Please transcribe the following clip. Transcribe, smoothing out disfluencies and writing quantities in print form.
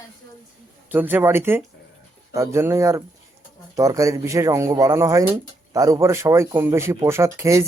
চলছে বাড়িতে, তার জন্যই আর তরকারির বিশেষ অঙ্গ বাড়ানো হয়নি। তার উপরে সবাই কম বেশি প্রসাদ খেয়েছে।